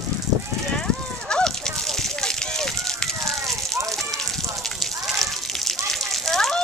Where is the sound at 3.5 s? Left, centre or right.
Centre.